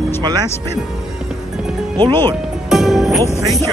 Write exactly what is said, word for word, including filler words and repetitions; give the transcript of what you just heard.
It's my last spin. Oh, Lord. Oh, thank you.